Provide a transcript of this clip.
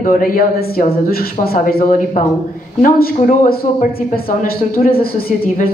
E audaciosa dos responsáveis da Louripão, não descurou a sua participação nas estruturas associativas.